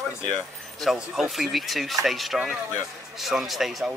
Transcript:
Yeah. So hopefully week 2 stays strong. Yeah. Sun stays out.